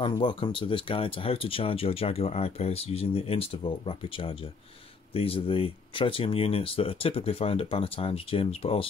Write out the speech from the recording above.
And welcome to this guide to how to charge your Jaguar I-Pace using the InstaVolt Rapid Charger. These are the tritium units that are typically found at Bannatyne's gyms, but also